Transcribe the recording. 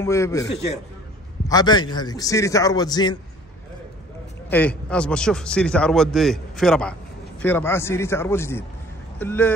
ها باين هذيك série تاع رواد زين. إيه اصبر شوف série تاع رواد، إيه في ربعه série تاع رواد جديد.